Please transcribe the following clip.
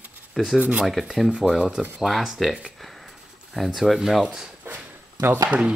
This isn't like a tin foil, it's a plastic. And so it melts pretty